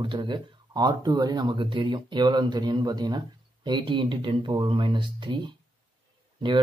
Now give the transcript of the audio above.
கொடுத்துருக்கு. R2 value நமக்கு தெரியும். எவ்வளோன்னு தெரியும்னு பார்த்தீங்கன்னா 80 into 10 power minus 3 divide.